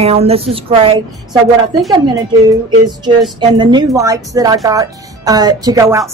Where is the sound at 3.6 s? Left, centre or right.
Centre.